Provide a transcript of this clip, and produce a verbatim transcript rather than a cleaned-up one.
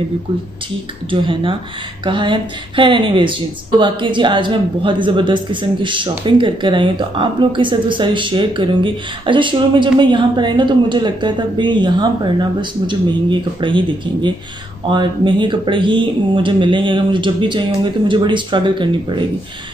बिल्कुल ठीक जो है ना कहा है। खैर एनीवेज जीन्स, तो वाकई जी आज मैं बहुत ही ज़बरदस्त किस्म की शॉपिंग कर कर आई हूँ, तो आप लोग के साथ वो सारी शेयर करूँगी। अच्छा, शुरू में जब मैं यहाँ पर आई ना तो मुझे लगता था भाई यहाँ पर ना बस मुझे महंगे कपड़े ही दिखेंगे और महंगे कपड़े ही मुझे मिलेंगे, अगर मुझे जब भी चाहिए होंगे तो मुझे बड़ी स्ट्रगल करनी पड़ेगी।